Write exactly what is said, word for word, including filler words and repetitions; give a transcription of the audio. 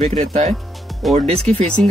रहता है। और डिस्क की फेसिंग।